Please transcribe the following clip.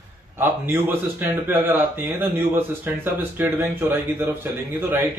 आप new bus stand पे अगर आते हैं तो new bus stand से आप स्टेट बैंक चौराहे की तरफ चलेंगे तो राइट।